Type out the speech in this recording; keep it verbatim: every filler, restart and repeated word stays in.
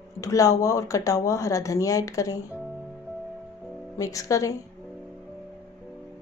धुला हुआ और कटा हुआ हरा धनिया ऐड करें, मिक्स करें।